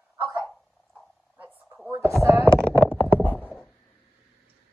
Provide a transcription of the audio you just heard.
Okay, let's pour this up.